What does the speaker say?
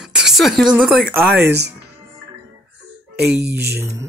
Those don't even look like eyes. Asian.